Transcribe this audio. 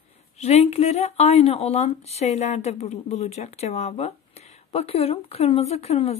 Renkleri aynı olan şeylerde bulacak cevabı. Bakıyorum kırmızı kırmızı.